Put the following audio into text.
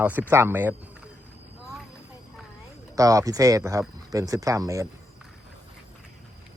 13 เมตร ต่อพิเศษนะครับ เป็น 13 เมตร